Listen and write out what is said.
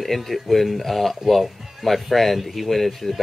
Well, my friend, he went into the